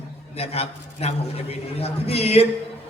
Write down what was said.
นะครับนามของ MV นี้นะครับพี่พีท